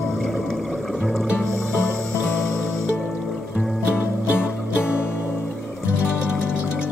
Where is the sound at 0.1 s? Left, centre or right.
Centre.